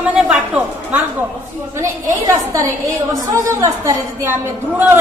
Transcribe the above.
ମାନେ ବାଟ, ମାର୍ଗ, ମାନେ ଏଇ ରାସ୍ତାରେ, ଏଇ ଅସହଯୋଗ ରାସ୍ତାରେ ଯଦି ଆମେ ଦୃଢ଼।